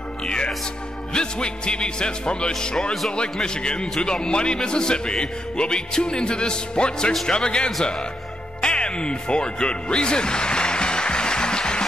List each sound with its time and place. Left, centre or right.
1.1 s speech: left
8.5 s music: left